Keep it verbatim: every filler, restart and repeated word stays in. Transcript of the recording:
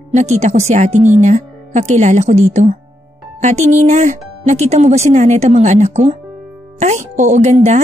Nakita ko si Ate Nina, kakilala ko dito. Ate Nina, nakita mo ba si nanay at ang mga anak ko? Ay, oo ganda.